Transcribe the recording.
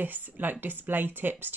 This like display tips.